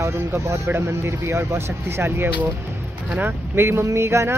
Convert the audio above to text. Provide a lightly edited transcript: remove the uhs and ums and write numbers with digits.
और उनका बहुत बड़ा मंदिर भी है और बहुत शक्तिशाली है वो, है ना। मेरी मम्मी का ना।